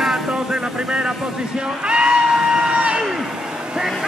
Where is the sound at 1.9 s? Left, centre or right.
Right.